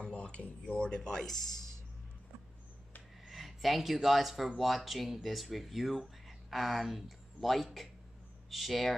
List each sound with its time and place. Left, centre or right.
0.0 s speech: left
3.3 s speech: centre